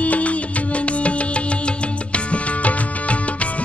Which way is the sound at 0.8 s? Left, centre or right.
Left.